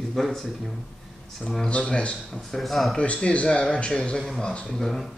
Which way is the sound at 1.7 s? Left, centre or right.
Centre.